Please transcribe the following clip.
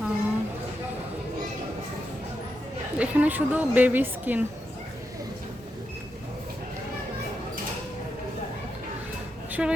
এখানে শুধু baby skin. আসলে।